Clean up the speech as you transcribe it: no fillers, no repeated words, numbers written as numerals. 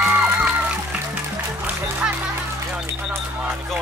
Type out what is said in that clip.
没有，你看到什么啊？你跟我。